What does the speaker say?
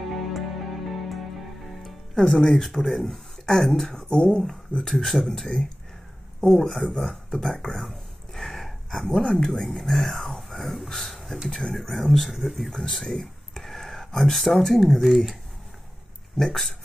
There's the leaves put in, and all the 270 all over the background. And what I'm doing now, folks, let me turn it round so that you can see. I'm starting the next